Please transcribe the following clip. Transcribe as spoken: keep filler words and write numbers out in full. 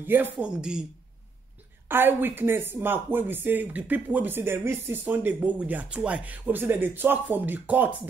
Hear from the eyewitness mark wey we say the people wey be say dem reach see Sunday Igboho with their two eye, wey be say dem dey talk from the court.